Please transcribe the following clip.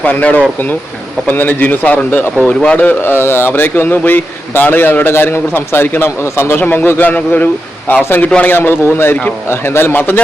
സ്മരണയോടെ ഓർക്കുന്നു. ഒപ്പം തന്നെ ജിനു സാറുണ്ട്. അപ്പോൾ ഒരുപാട് അവരെയൊക്കെ ഒന്ന് പോയി കാണുക, അവരുടെ കാര്യങ്ങളെക്കുറിച്ച് സംസാരിക്കണം, സന്തോഷം പങ്കുവെക്കാനൊക്കെ ഒരു അവസരം കിട്ടുവാണെങ്കിൽ നമ്മളത് പോകുന്നതായിരിക്കും. എന്തായാലും മത്തൻ.